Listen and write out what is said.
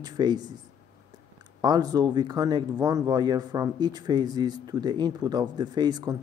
Phases. Also, we connect one wire from each phases to the input of the phase.